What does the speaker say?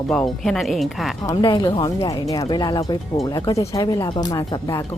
เบาๆแค่นั้นเองค่ะ หอมแดงหรือหอมใหญ่เนี่ยเวลาเราไปปลูกแล้วก็จะใช้เวลาประมาณสัปดาห์